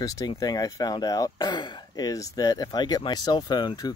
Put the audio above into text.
Interesting thing I found out is that if I get my cell phone too